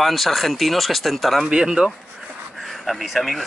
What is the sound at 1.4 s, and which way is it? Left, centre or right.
Speech, centre.